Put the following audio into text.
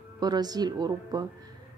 برازيل أوروبا.